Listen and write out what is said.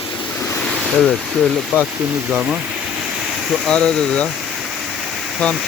Evet, şöyle baktığımız zaman şu arada da tam.